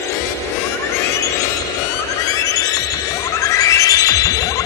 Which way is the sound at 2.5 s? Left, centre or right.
Left.